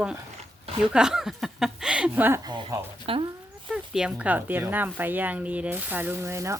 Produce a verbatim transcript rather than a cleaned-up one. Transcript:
หิวข้าว ว่า ห่อเข่า อ้าเตรียมข้าวเตรียมน้ำไปอย่างดีเลยพาลุงเลยเนาะ.